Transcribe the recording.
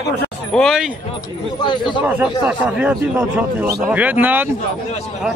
Oi? O projeto tá cá, vem de novo, Vietnã.